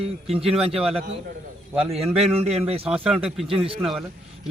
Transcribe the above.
పింఛను పంచే వాళ్ళకు వాళ్ళు 80 నుండి 80 సంవత్సరాలు ఉంటే పింఛను తీసుకునే వాళ్ళు.